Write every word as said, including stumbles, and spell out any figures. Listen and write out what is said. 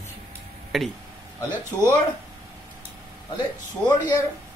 Ready. અલે છોડ, અલે છોડ યાર.